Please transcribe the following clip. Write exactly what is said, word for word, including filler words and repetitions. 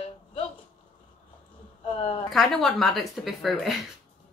Go. Uh, I kind of want Maddox to be fruity.